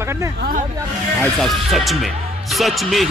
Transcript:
भाई साहब सच में।